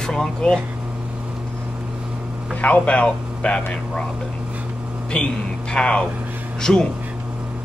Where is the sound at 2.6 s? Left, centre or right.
Left.